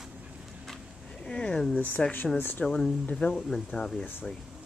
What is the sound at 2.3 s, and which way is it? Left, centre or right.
Speech, left.